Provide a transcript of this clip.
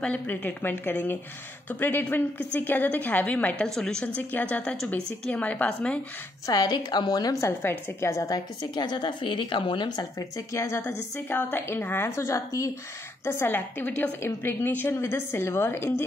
पहले pre treatment करेंगे। तो प्री ट्रीटमेंट किससे किया जाता है? Heavy metal solution से किया जाता है, जो बेसिकली हमारे पास में ferric ammonium sulphate से किया जाता है। किससे किया जाता है? Ferric ammonium sulphate से किया जाता है, जिससे क्या होता है, इन्हांस हो जाती है the selectivity of impregnation with silver in the